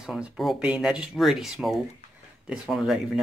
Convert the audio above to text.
This one's broad bean. They're just really small. This one I don't even know.